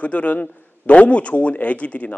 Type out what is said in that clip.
그들은 너무 좋은 애기들이.